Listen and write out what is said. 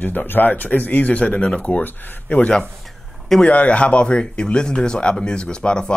Just don't try it. It's easier said than done, of course. Anyway, y'all, I gotta hop off here. If you listen to this on Apple Music or Spotify,